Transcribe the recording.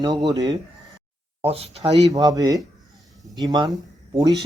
শ্রীনগরের অস্থায়ীভাবে বিমান পরিষেবা।